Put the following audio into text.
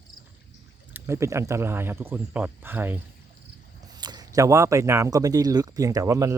ไม่เป็นอันตรายครับทุกคนปลอดภัย จะว่าไปน้ำก็ไม่ได้ลึกเพียงแต่ว่ามัน